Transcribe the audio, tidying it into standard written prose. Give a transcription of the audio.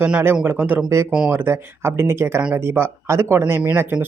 சொன்னாலே உங்களுக்கு வந்து ரொம்பவே கோவம் வருது அப்படின்னு கேட்குறாங்க தீபா. அதுக்கு உடனே மீனாட்சி வந்து